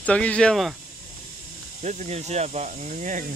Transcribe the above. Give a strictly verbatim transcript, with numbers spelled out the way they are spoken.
Zong yi ma. Ye zong yi ba nge.